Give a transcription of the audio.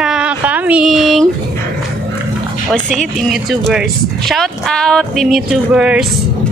Coming. O see, Team YouTubers. Shout out, Team YouTubers.